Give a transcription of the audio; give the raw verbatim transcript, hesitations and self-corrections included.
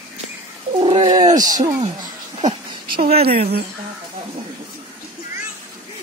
ওরে শুকাই গেছে।